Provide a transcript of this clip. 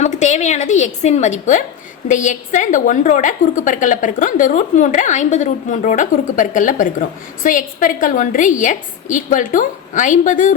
நமக்கு தேவையானது எக்ஸின் மதிப்பு. இந்த எக்ஸை இந்த ஒன்றோட குறுக்கு பெருக்கல்ல பெருக்கிறோம். இந்த ரூட் மூன்றை 50 ரூட் மூன்றோட குறுக்கு பெருக்கல்ல பெருக்கிறோம். ஸோ எக்ஸ் பெருக்கல் 1 X equal to 50.